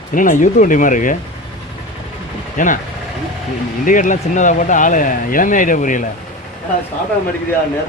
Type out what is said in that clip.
என்னண்ணா யூத் வண்டி மாதிரி இருக்கு. ஏன்னா இண்டிகேட்டர்லாம் சின்னதாக போட்டால் ஆள் இளமையாயிட்டே புரியல. ஸ்டார்ட் ஆக மாட்டேங்குதியா?